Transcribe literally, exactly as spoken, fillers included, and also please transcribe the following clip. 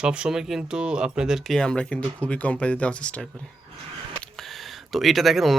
সবসময় কিন্তু আপনাদেরকে আমরা কিন্তু খুবই কম প্রাইসে দেওয়ার চেষ্টা করি। তো এটা দেখেন।